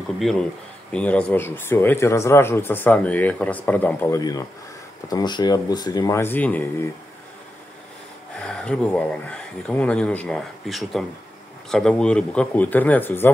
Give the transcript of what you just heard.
Инкубирую и не развожу. Все, эти разраживаются сами, я их распродам половину. Потому что я был сегодня в магазине и рыбы валом. Никому она не нужна. Пишут там ходовую рыбу. Какую? Тернецию. За